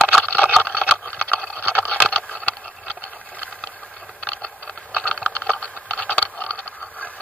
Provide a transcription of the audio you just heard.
(no speech)